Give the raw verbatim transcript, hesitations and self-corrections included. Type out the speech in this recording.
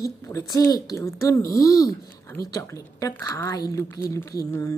শীত পড়েছে, কেউ তো নেই, আমি চকলেটটা খাই লুকিয়ে লুকিয়ে নুন।